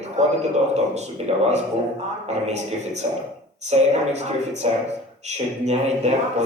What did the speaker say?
Підходите до автобусу, біля вас був армійський офіцер. Цей армійський офіцер щодня йде по